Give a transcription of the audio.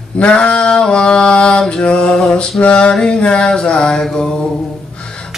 Now I'm just learning as I go.